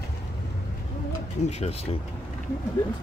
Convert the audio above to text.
Interesting. Yeah, it is.